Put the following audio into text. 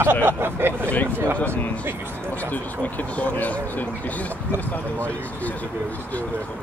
Must do just wee kindergarten. Yeah. My YouTube video is still there.